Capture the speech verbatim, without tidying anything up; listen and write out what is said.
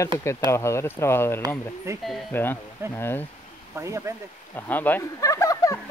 Cierto que trabajador es trabajador el hombre. Sí. ¿Verdad? Pajilla vende. Ajá, bye.